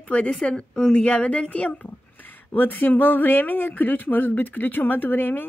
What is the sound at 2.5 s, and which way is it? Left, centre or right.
Speech, left.